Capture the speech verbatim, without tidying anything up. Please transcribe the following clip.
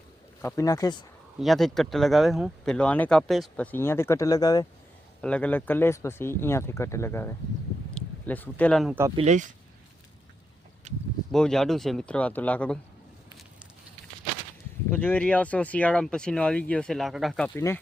કાપી નાખીશ. અહીંયાથી જ કટ લગાવે. હું પેલો આને કાપીશ, પછી અહીંયાથી કટ લગાવે, અલગ અલગ કરી લઈશ, પછી અહીંયાથી કટ લગાવે. એટલે સુતેલાનું કાપી લઈશ. બહુ જાડું છે મિત્રો આ તો લાકડું. તો જોઈ રહ્યા છો, શિયાળામાં પસીનો આવી ગયો છે લાકડા કાપીને.